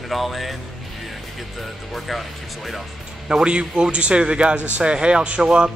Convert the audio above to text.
It all in, you get the workout and it keeps the weight off. Now, what would you say to the guys that say, hey, I'll show up,